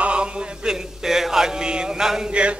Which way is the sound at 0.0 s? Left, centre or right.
Right.